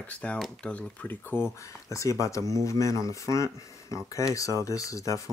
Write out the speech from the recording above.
X'd out, does look pretty cool. Let's see about the movement on the front. Okay, so this is definitely